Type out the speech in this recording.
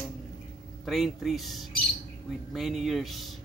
Train trees with many years.